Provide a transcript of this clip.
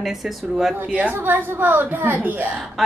से शुरुआत किया। सुबह सुबह उठा दिया।